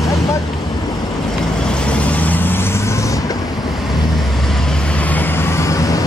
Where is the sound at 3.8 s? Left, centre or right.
Centre; by 6.0 s left.